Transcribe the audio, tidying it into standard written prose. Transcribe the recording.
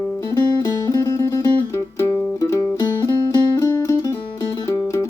(no speech)